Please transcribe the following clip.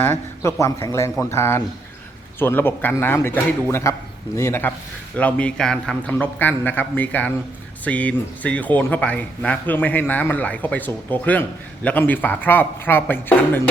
เพื่อความแข็งแรงทนทาน ส่วนระบบกันน้ำเดี๋ยวจะให้ดูนะครับนี่นะครับ เรามีการทำทำนบกั้นนะครับ มีการซีลซิลิโคนเข้าไปนะเพื่อไม่ให้น้ำมันไหลเข้าไปสู่ตัวเครื่อง แล้วก็มีฝาครอบครอบไปอีกชั้นหนึ่ง